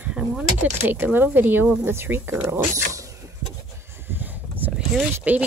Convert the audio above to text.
I wanted to take a little video of the three girls. So here's baby